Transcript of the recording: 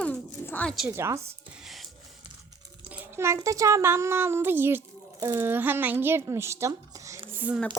Açacağız. Şimdi arkadaşlar, ben bunu aldığımda hemen yırtmıştım. Sizinle.